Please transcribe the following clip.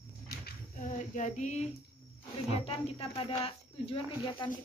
Jadi kegiatan kita pada tujuan kegiatan kita.